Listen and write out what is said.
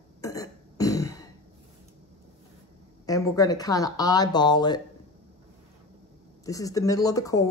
And we're going to kind of eyeball it. This is the middle of the